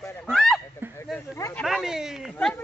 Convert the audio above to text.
Mami.